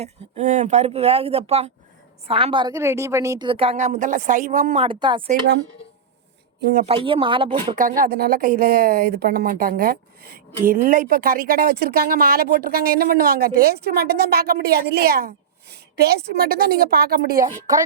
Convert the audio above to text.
பருப்பு வேகுதப்பா. சாம்பாருக்கு ரெடி பண்ணிட்டு இருக்காங்க. முதல்ல சைவம், அடுத்து அசைவம். இவங்க பையன் மாலை போட்டிருக்காங்க, அதனால கையில் இது பண்ண மாட்டாங்க. இல்லை, இப்போ கறி கடை வச்சுருக்காங்க, மாலை போட்டிருக்காங்க, என்ன பண்ணுவாங்க? டேஸ்ட்டு மட்டும்தான் பார்க்க முடியாது இல்லையா? டேஸ்ட் மட்டும்தான் நீங்கள் பார்க்க முடியாது. கரெக்ட்.